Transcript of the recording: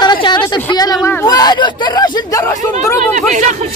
لا شهادة طبية لا والو. والو، حتى الراجل دار راسو مضروب ومفرشخ.